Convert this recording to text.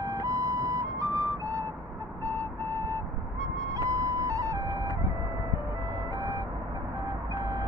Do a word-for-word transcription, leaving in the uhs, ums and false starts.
(no speech)